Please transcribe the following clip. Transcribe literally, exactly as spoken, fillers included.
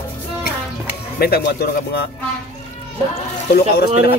Mentag mo adto ra ka mga tulo ka oras pinaka.